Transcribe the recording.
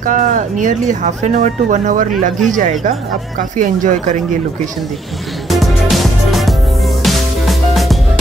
का nearly half an hour to 1 hour लग ही जाएगा। आप काफ़ी एंजॉय करेंगे लोकेशन देखने के लिए।